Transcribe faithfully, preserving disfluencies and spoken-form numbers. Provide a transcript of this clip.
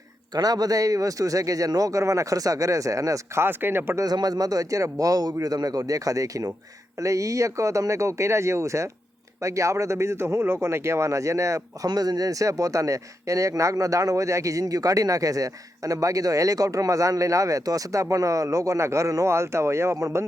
ઘણા બધા એવી વસ્તુ છે કે જે ન કરવાના ખર્ચા કરે છે. અને ખાસ કરીને પટેલ સમાજમાં તો અત્યારે બહુ ઉપડ્યું તમને કહું દેખાદેખીનું. એટલે એ એક તમને કહું કર્યા જેવું છે. બાકી આપણે તો બીજું તો શું લોકોને કહેવાના, જેને સમજણ છે પોતાને, એને એક નાકનો દાણો હોય તો આખી જિંદગી કાઢી નાખે છે. અને બાકી તો હેલિકોપ્ટરમાં જાન લઈને આવે તો છતાં પણ લોકોના ઘર ન હાલતા હોય એવા પણ બંધ.